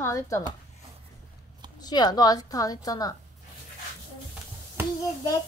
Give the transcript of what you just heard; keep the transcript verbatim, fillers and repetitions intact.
다 안 했잖아. 시우야, 너 아직 다 안 했잖아. 이제 내.